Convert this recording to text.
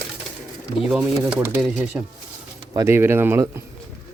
Deworming ഒക്കെ കൊടുത്തതിന് ശേഷം പതിയെ ഇവരെ നമ്മൾ.